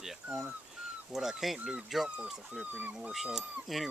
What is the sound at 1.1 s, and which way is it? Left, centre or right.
Speech, centre.